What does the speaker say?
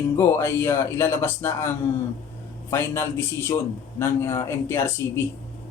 Linggo ay ilalabas na ang final decision ng MTRCB.